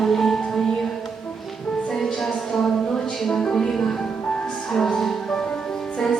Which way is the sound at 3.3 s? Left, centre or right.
Centre.